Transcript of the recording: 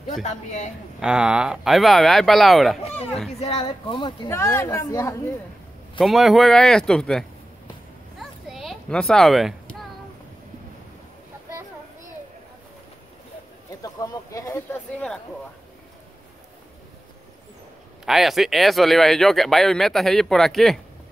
Yo también. Ajá. Ahí va, ahí va Laura. Yo quisiera ver cómo es que se juega así, así. ¿Cómo se juega esto usted? No sé. ¿No sabe? No. Esto cómo que es esto así, mira, coba. Ay, así, eso le iba a decir yo, que vaya y métase allí por aquí.